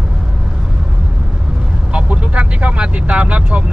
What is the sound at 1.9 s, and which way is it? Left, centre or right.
Vehicle, right.